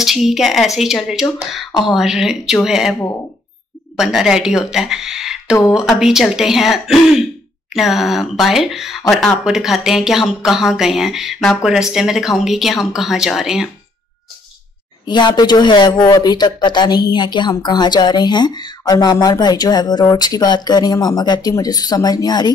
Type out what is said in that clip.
ठीक है, ऐसे ही चले जाओ और जो है वो बंदा रेडी होता है। तो अभी चलते हैं बाहर और आपको दिखाते हैं कि हम कहाँ गए हैं। मैं आपको रास्ते में दिखाऊंगी कि हम कहाँ जा रहे हैं। यहाँ पे जो है वो अभी तक पता नहीं है कि हम कहाँ जा रहे हैं। और मामा और भाई जो है वो रोड्स की बात कर रही हैं। मामा कहती है मुझे तो समझ नहीं आ रही।